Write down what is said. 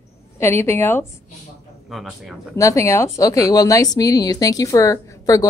Anything else? No, nothing else. Nothing else? Okay, well, nice meeting you. Thank you for going.